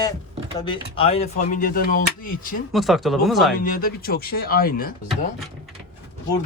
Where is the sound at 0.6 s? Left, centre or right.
Centre.